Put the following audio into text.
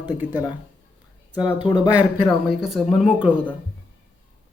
की त्याला चला थोडं बाहेर फिरावं, म्हणजे कसं मन मोकळं होतं.